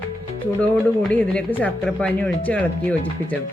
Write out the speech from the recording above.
ചൂടോടുകൂടി ഇതിലേക്ക് ശർക്കരപ്പാനി ഒഴിച്ച് ഇളക്കി യോജിപ്പിച്ചെടുക്കാം.